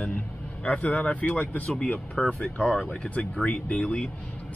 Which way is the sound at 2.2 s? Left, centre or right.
Centre.